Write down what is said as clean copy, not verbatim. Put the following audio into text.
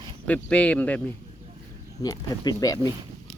เปมๆ แบบนี้ เนี่ย มันเป็นแบบนี้